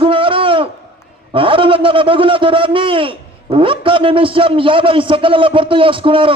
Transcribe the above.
600 అడుగుల దూరాన్ని 1 నిమిషం 50 సెకండ్లలో పూర్తి చేసుకున్నారు.